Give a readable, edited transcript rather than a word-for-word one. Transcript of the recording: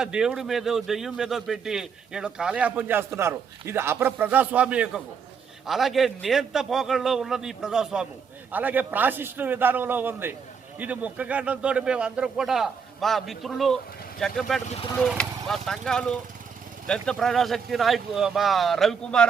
దేవుడి మీద దెయ్యం మీద పెట్టి వీళ్ళు కాలయాపన చేస్తున్నారు. ఇది అపర ప్రజాస్వామ్య. అలాగే నేంత పోకడలో ఉన్నది ఈ ప్రజాస్వామ్యం. అలాగే ప్రాశిష్ట విధానంలో ఉంది. ఇది ముక్కగండంతో మేము అందరం కూడా మా మిత్రులు, జగ్గంపేట మిత్రులు, మా సంఘాలు, దళిత ప్రజాశక్తి నాయకు మా రవికుమార్.